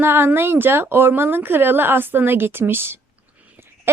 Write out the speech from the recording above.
Anlayınca ormanın kralı aslana gitmiş.